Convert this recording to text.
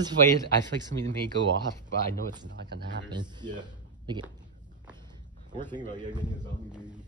Wait, I feel like something may go off, but I know it's not gonna happen. Yeah. Like, We're thinking about getting a zombie baby.